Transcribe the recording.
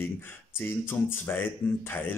10 zum zweiten Teil.